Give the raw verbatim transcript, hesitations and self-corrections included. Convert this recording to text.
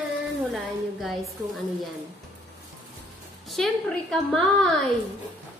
Hulaan nyo guys kung ano yan. Siyempre, kamay!